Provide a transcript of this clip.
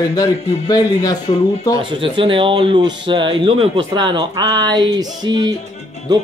Calendari più belli in assoluto. Associazione Onlus, il nome è un po' strano, ICWS.